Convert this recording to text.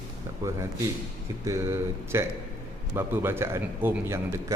Tak apa, nanti kita check berapa bacaan ohm yang dekat.